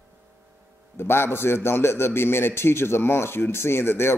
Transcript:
The Bible says, don't let there be many teachers amongst you, and seeing that they'll